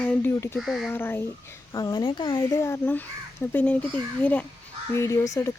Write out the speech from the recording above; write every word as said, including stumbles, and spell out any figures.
ഡ്യൂട്ടിക്ക് പോകാറായി. അങ്ങനെയൊക്കെ ആയത് കാരണം പിന്നെ എനിക്ക് തീരെ വീഡിയോസ് എടുക്കാൻ.